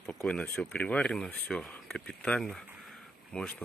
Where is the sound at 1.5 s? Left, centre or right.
Centre.